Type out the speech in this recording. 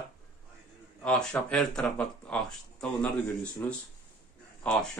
Ahşap her taraf bak, ahşap. Onları da görüyorsunuz. Ahşap.